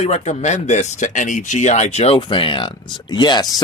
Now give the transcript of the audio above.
Recommend this to any G.I. Joe fans. Yes.